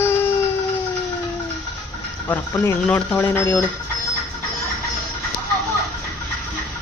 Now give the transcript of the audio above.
ಅವ್ರ ಅಪ್ಪನ ಹೆಂಗೆ ನೋಡ್ತಾವಳೆ ನೋಡಿ ಅವಳು.